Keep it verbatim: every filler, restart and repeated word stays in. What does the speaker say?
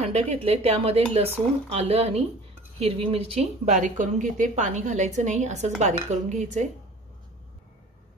भांडं घेतले, त्यामध्ये लसूण, आलं आणि हिरवी मिरची बारीक करून घेते. पाणी घालायचं नाही, असंच बारीक करून घ्यायचंय.